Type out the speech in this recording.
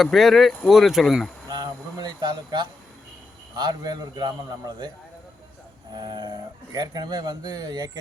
பேர், ஊர் சொல்லுங்கண்ணா. நான் உடுமலை தாலுக்கா ஆர்வேலூர் கிராமம் நம்மளது. ஏற்கனவே வந்து ஏகே.